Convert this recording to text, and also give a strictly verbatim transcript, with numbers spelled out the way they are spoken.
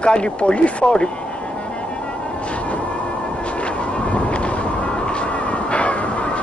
Κάνει πολύ θόρυβο.